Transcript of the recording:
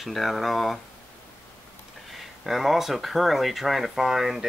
Down at all. And I'm also currently trying to find